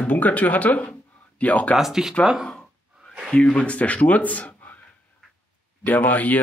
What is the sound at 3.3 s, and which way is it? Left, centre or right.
Speech, centre.